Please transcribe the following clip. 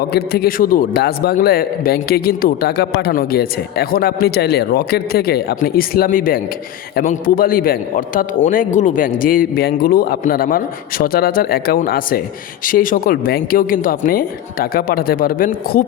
Rocket থেকে শুধু Dutch Bangla ব্যাংকে কিন্তু টাকা পাঠানো গিয়েছে। এখন আপনি চাইলে রকেট থেকে আপনি ইসলামী ব্যাংক এবং পূবালী ব্যাংক, অর্থাৎ অনেকগুলো ব্যাংক, যে ব্যাংকগুলো আপনার আমার সচরাচর অ্যাকাউন্ট আছে, সেই সকল ব্যাংকেও কিন্তু আপনি টাকা পাঠাতে পারবেন খুব।